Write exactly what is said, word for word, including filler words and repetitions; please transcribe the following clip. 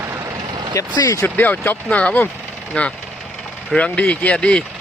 เก็บซี่ชุดเดียวจบนะครับผมนะ เครื่องดีเกียร์ดี